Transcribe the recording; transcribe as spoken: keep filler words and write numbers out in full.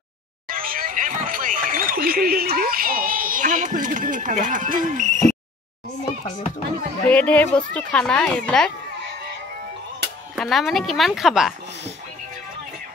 খুলি খুলি দিওঁ নেকি? আহা, মই খুলি দিম, তুমি উঠাবা। ঢেৰ ঢেৰ বস্তু খানা এইবিলাক। খানা মানে কিমান খাবা?